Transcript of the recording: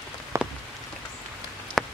(no speech)